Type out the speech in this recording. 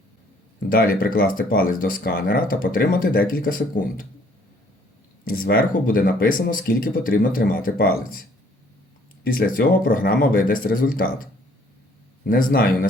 Далі прикласти палець до сканера та потримати декілька секунд. Зверху буде написано, скільки потрібно тримати палець. Після цього програма видасть результат. Не знаю,